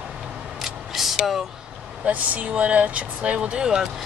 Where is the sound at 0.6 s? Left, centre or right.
Centre.